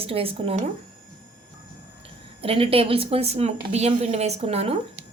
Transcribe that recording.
వేసుకున్నాను. 2 table spoons బియ్యం పిండి వేసుకున్నాను.